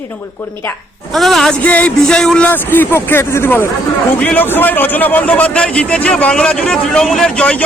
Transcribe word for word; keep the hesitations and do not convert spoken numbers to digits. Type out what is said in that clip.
তৃণমূল কর্মীরা। দাদা, আজকে এই বিজয় উল্লাস কি পক্ষে, একটু যদি বলেন। হুগলি লোকসভায় রচনা বন্দ্যোপাধ্যায় জিতেছে, বাংলা জুড়ে তৃণমূলের জয়।